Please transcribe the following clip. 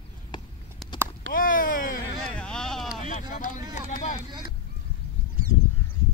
शाबाश।